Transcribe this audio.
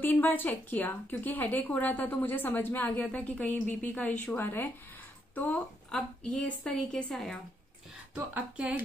3 बार check किया क्योंकि headache हो रहा था, तो मुझे समझ में आ गया था कि कहीं बीपी का इशू आ रहा है। तो अब ये इस तरीके से आया। तो अब क्या है,